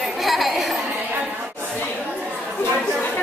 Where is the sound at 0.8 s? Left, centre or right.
Right.